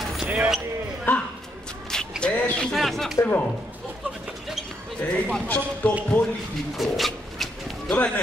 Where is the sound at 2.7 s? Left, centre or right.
Centre.